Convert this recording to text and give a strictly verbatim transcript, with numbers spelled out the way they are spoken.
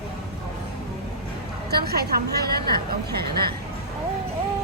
กันใครทำให้นั่นน่ะตรงแขนน่ะ